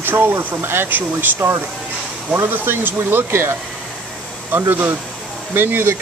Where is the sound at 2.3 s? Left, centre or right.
Right.